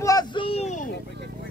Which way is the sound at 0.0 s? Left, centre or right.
Centre.